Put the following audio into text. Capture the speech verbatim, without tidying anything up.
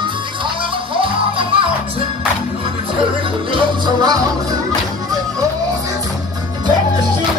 He called him upon the mountain. When the church looks around, he said, Moses, take your shoes.